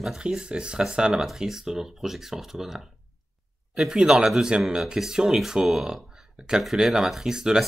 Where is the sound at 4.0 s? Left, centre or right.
Centre.